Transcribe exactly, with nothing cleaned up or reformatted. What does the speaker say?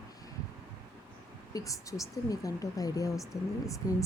Pics చూస్తే మీకంటూ ఒక ఐడియా వస్తుంది. స్క్రీన్.